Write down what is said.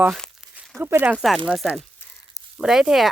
คือเป็นจั่งซั้นว่าซั่น บ่ได้แท้